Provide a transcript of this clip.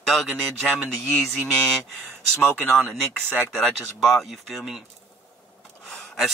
Thugging it, jamming the Yeezy, man. Smoking on the Nick sack that I just bought, you feel me? As